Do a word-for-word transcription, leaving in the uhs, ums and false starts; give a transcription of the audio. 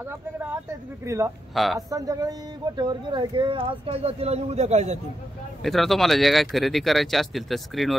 आज आपल्याकडे आठ आहेत विक्रीला. हा. आज संध्याकाळी गोठ्यावर गिऱ्हाईक आहे. आज काय जातील आणि उद्या काय जातील. मित्रांनो, तुम्हाला जे काय खरेदी करायचे असतील तर स्क्रीनवर.